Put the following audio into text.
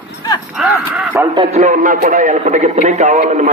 One touch లో ఉన్నా కూడా ఎలపటి గిత్తని కావాలని.